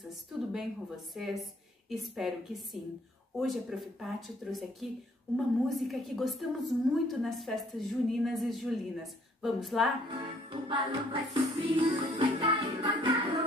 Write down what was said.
Tudo bem com vocês? Espero que sim. Hoje a Prof. Pati trouxe aqui uma música que gostamos muito nas festas juninas e julinas. Vamos lá? O balão vai subindo, vai caindo a garoa.